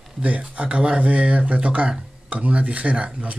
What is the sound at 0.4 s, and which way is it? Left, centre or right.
Speech, right.